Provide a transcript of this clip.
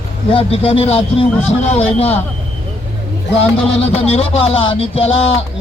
या ठिकाणी रात्री उशिरा होईना जो आंदोलनाचा निरोप आला आणि त्याला.